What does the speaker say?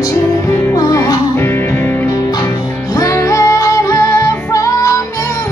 Why I ain't heard from you.